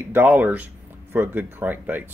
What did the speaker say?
$8 for a good crankbait.